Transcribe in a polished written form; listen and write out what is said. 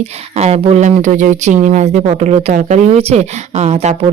আর বললাম তো যে ওই চিংড়ি মাছ দিয়ে পটলের তরকারি হয়েছে, তারপর।